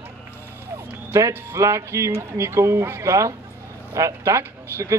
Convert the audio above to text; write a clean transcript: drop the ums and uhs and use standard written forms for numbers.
Tet, Flaki, Mikołówka. Tak?